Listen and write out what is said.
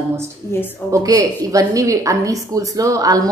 Almost. Yes. Okay, ఇవన్నీ అన్ని schools లో ఆల్మోస్ట్.